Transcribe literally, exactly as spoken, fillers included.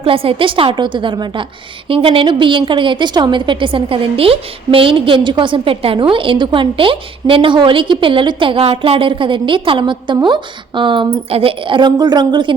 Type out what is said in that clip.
Class అయితే start అవుతుంది అనమాట. ఇంకా నేను బియ్యం కడిగి అయితే స్టవ్ మీద పెట్టేశాను కదండి. మెయిన్ గెంజి కోసం పెట్టాను. ఎందుకంటే నిన్న హోలీకి పిల్లలు తెగ ఆటలాడారు కదండి. తల మొత్తము అదే రంగులు రంగుల కింద.